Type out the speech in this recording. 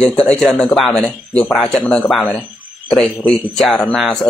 យើងគិតអីច្រើននឹងក្បាលមែនទេ? យើងប្រើចិត្តមកនឹងក្បាលមែនទេ? ត្រេះរិះពិចារណាស្អី។